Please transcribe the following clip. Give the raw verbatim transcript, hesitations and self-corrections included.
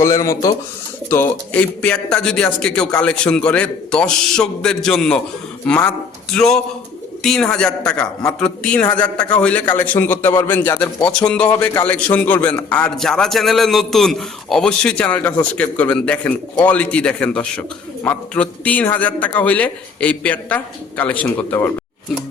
মতো। তো এই পেয়ারটা যদি আজকে কেউ কালেকশন করে, দর্শকদের জন্য মাত্র তিন হাজার টাকা। মাত্র তিন হাজার টাকা হইলে কালেকশন করতে পারবেন। যাদের পছন্দ হবে কালেকশন করবেন। আর যারা চ্যানেলে নতুন, অবশ্যই চ্যানেলটা সাবস্ক্রাইব করবেন। দেখেন কোয়ালিটি দেখেন দর্শক, মাত্র তিন হাজার টাকা হইলে এই পেয়ারটা কালেকশন করতে পারবেন।